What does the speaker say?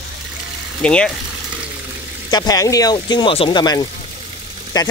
อย่างเงี้ย กับแผงเดียวจึงเหมาะสมกับมัน แต่